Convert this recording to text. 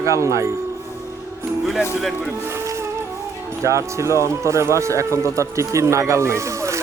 নাগাল নাই। দুই লাইন দুই লাইন করে। যার ছিল অন্তরে বাস, এখন তো তার টিকির নাগাল নাই।